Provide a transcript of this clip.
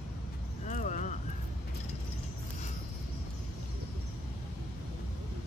Oh well.